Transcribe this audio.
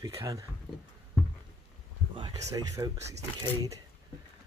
We can. Like I say, folks, it's decayed.